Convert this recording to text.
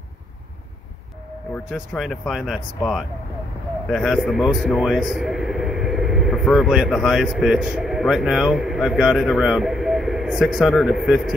And we're just trying to find that spot that has the most noise, preferably at the highest pitch. Right now, I've got it around 615.